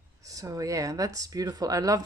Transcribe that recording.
So yeah, that's beautiful. I love